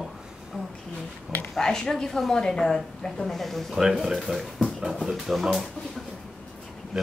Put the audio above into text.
Okay. But I shouldn't give her more than the recommended dosage. Correct. The amount. Okay.